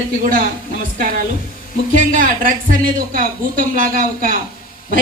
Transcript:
కూడా నమస్కారాలు. ముఖ్యంగా డ్రగ్స్ అనేది ఒక భూతం లాగా ఒక